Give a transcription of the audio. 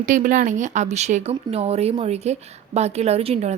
ടീമിലാണെങ്കിൽ അഭിഷേകും നോറയും ഒഴികെ ബാക്കിയുള്ളവർ ജിന്റോനെ.